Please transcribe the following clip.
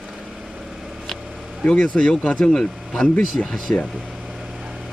여기서 요 과정을 반드시 하셔야 돼요.